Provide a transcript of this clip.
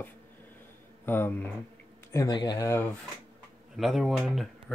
And like I have another one.